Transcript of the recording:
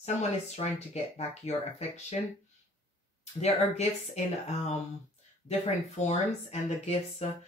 Someone is trying to get back your affection. There are gifts in different forms, and the gifts